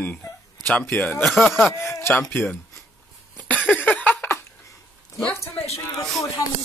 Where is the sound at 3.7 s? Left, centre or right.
Centre.